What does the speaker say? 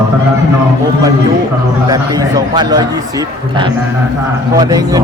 ผมบรรจุแต่ปี 2520 ครับ พอได้เงิน